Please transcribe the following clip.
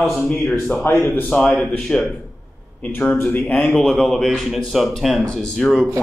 Meters, the height of the side of the ship in terms of the angle of elevation at subtends is 0.